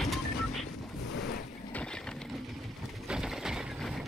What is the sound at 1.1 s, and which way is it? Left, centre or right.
Boat, left.